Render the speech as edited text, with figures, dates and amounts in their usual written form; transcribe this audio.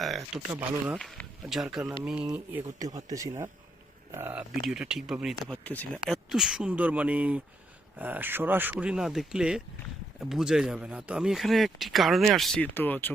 এতটা ভালো না, যার কারণে আমি ইয়ে করতে পারতেছি না, ভিডিওটা ঠিকভাবে নিতে পারতেছি না। এত সুন্দর, মানে সরাসরি না দেখলে বোঝাই যাবে না। তো আমি এখানে একটি কারণে আসছি, তো।